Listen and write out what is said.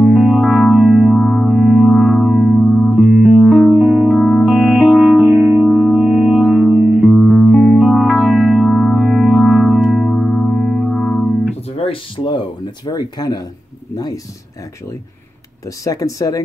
So it's very slow, and it's very kind of nice, actually. The second setting.